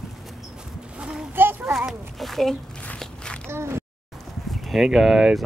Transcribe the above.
This one. Okay. Hey guys,